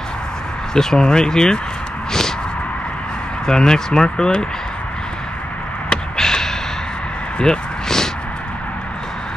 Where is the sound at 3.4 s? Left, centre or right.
Centre.